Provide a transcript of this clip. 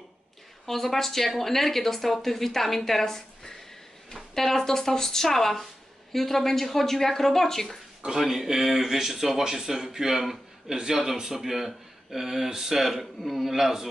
O, zobaczcie, jaką energię dostał od tych witamin teraz. Teraz dostał strzała. Jutro będzie chodził jak robocik. Kochani, wiecie co, właśnie sobie wypiłem, zjadłem sobie ser lazu.